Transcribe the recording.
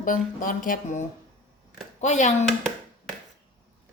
เบิ่งตอนแคบหมู ก็ยัง